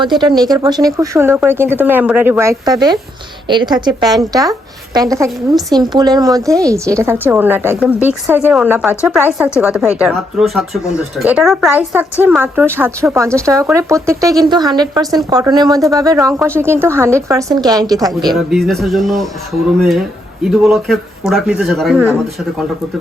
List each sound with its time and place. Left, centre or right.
0.0 s a woman's voice: centre
18.3 s speech: centre